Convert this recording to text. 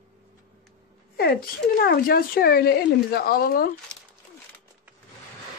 Evet, şimdi ne yapacağız? Şöyle elimize alalım.